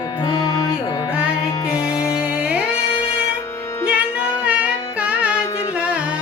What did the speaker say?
ওরাইকে যেন এক কাজলা।